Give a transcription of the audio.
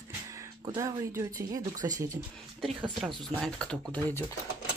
Куда вы идете? Я иду к соседям. Триха сразу знает, кто куда идет.